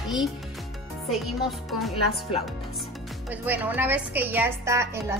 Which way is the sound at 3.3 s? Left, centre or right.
Centre.